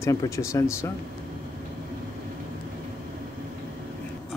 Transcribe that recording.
Temperature sensor.